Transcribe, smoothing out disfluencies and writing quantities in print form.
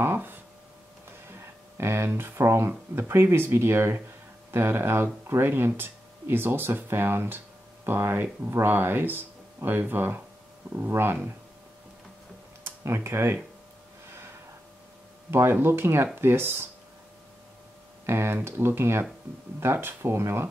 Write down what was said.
Half. And from the previous video that our gradient is also found by rise over run. Okay. By looking at this and looking at that formula,